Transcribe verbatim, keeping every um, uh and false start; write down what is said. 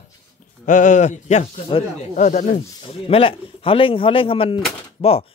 เออเออยังเออเออดันนึงแม่นแหละเฮาเร่งเฮาเร่งให้มันบ่.